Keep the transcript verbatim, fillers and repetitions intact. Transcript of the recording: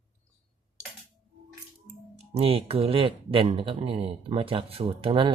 นี่คือเลขเด่นนะครับนี่มาจากสูตรทั้งนั้น